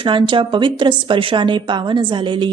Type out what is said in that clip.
कृष्णांच्या पवित्र स्पर्शाने पावन झालेली.